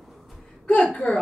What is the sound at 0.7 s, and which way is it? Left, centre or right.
Speech, left.